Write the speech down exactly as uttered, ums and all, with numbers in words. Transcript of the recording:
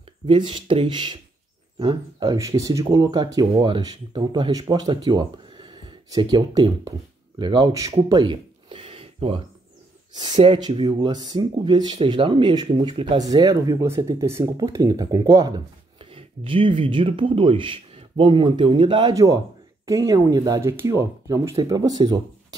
Vezes três. Né? Eu esqueci de colocar aqui horas. Então, a tua resposta aqui, ó. Esse aqui é o tempo. Legal? Desculpa aí. Ó, sete vírgula cinco vezes três dá no mesmo que multiplicar zero vírgula setenta e cinco por trinta, concorda? Dividido por dois. Vamos manter a unidade, ó. Quem é a unidade aqui, ó? Já mostrei pra vocês, ó.